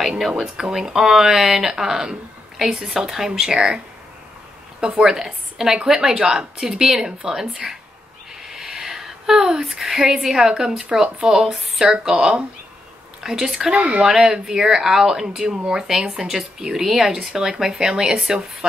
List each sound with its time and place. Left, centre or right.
0.0 s a sound: centre
0.4 s a woman's voice: centre
5.0 s speech: centre
8.5 s a sound: centre
10.5 s speech: centre
11.4 s speech: centre
13.7 s speech: right
14.0 s speech: centre